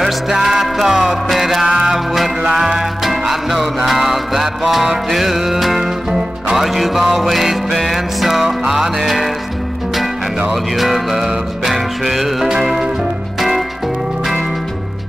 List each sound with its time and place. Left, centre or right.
0.3 s music: centre
3.0 s music: centre
10.5 s music: centre